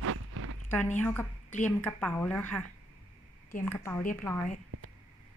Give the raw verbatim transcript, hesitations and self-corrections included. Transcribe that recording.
ตอนนี้เขาก็เตรียมกระเป๋าแล้วค่ะ เตรียมกระเป๋าเรียบร้อย